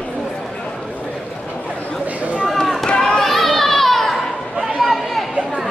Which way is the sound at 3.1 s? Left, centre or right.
Centre.